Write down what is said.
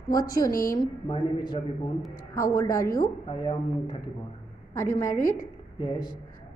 What's your name? My name is Ravi Pun. How old are you? I am 34. Are you married? Yes.